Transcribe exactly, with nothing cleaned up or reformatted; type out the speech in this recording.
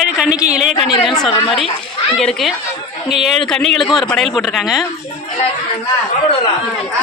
ஏழு கன்னிக்கு இளைய கன்னிர்கள்னு சொல்கிற மாதிரி இங்கே இருக்குது. இங்கே ஏழு கன்னிகளுக்கும் ஒரு படையல் போட்டிருக்காங்க.